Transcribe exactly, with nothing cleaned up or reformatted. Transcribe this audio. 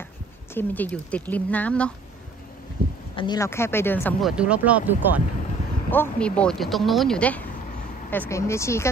ที่มันจะอยู่ติดริมน้ำเนาะ อันนี้เราแค่ไปเดินสำรวจดูรอบๆดูก่อน โอ้ มีโบสถ์อยู่ตรงโน้นอยู่เด้ แต่สกินเดชีก็